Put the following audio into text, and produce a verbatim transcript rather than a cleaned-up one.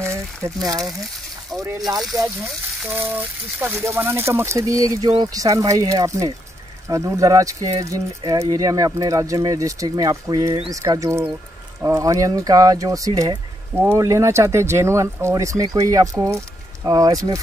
खेत में आए हैं और ये लाल प्याज है। तो इसका वीडियो बनाने का मकसद ये है कि जो किसान भाई है अपने दूर दराज के जिन एरिया में, अपने राज्य में, डिस्ट्रिक्ट में आपको ये इसका जो ऑनियन का जो सीड है वो लेना चाहते हैं जेन्युइन, और इसमें कोई आपको इसमें।